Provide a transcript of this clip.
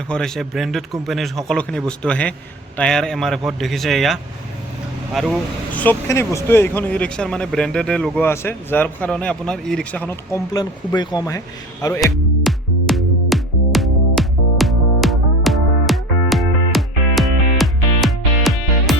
এফৰ আহিছে, ব্ৰেণ্ডেড কোম্পানীৰ সকলোখিনি বস্তু আহে। টায়াৰ MRFত দেখিছে এয়া। আৰু চবখিনি বস্তুৱে এইখন ই ৰিক্সাৰ মানে ব্ৰেণ্ডেডে লগোৱা আছে, যাৰ কাৰণে আপোনাৰ ই ৰিক্সাখনত কমপ্লেইন খুবেই কম আহে। আৰু।